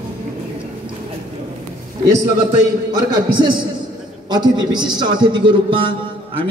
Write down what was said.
Yes लगत्तै अर्का विशेष अतिथि, विशिष्ट अतिथिको रूपमा।